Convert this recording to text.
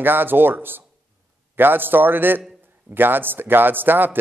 God's orders. God started it. God stopped